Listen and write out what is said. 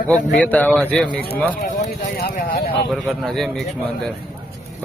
કોક બેતા આવા છે મિક્સમાં, આ પ્રકારના છે મિક્સમાં અંદર.